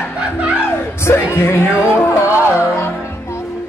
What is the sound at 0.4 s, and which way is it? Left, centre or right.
Chuckle, right.